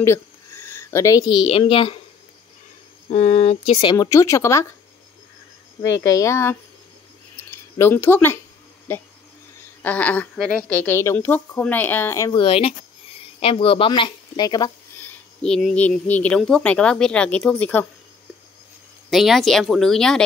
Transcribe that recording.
Được. Ở đây thì em nha chia sẻ một chút cho các bác về cái đống thuốc này. Đây. Về đây cái đống thuốc hôm nay em vừa ấy này, em vừa băm này. Đây các bác nhìn cái đống thuốc này các bác biết là cái thuốc gì không? Đây nhá, chị em phụ nữ nhá. Đây.